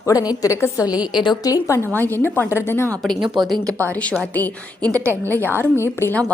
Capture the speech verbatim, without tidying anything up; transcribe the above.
உடனே திறக்க சொல்லி ஏதோ க்ளீன் பண்ணவா என்ன பண்ணுறதுன்னு அப்படின்னு போது, இங்கே பாரு ஸ்வாதி, இந்த டைமில் யாருமே இப்படிலாம்.